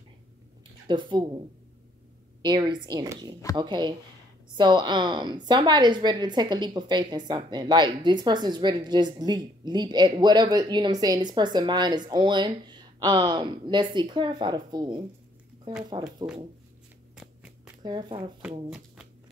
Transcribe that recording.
The Fool. Aries energy. Okay. So somebody is ready to take a leap of faith in something. Like this person is ready to just leap at whatever, you know what I'm saying, this person's mind is on. Let's see. Clarify the Fool. Clarify the Fool. Clarify the Fool.